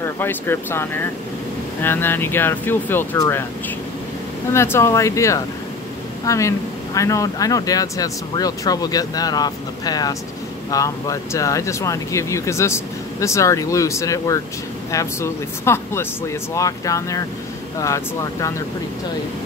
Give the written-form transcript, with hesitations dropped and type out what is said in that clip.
Or vice grips on there. And then you got a fuel filter wrench. And that's all I did. I mean, I know Dad's had some real trouble getting that off in the past, but I just wanted to give you, because this is already loose and it worked absolutely flawlessly. It's locked on there. It's locked on there pretty tight.